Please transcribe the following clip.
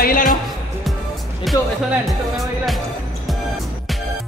Ilan oh. Esok, esok Lan, esok main lagi Lan.